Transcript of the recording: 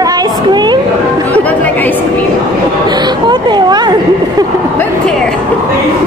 Ice cream? I don't like ice cream. What do you want? Don't care.